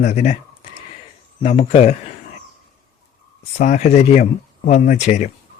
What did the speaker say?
നമുക്ക് സാഹചര്യം വന്നു ചേരും.